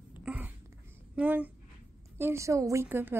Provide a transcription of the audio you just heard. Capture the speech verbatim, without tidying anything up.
You know what? You're so weak with